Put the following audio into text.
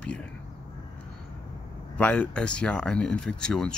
Weil es ja eine Infektions